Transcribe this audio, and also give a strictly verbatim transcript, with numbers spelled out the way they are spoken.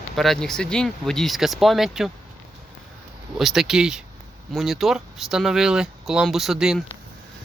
Передніх сидінь, водійська з пам'яттю. Ось такий монітор встановили Columbus один.